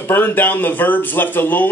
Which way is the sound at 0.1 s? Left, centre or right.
Left.